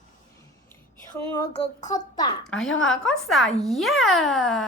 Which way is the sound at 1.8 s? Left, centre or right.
Left.